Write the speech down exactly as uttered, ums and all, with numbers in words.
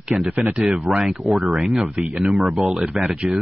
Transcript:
And definitive rank ordering of the innumerable advantages.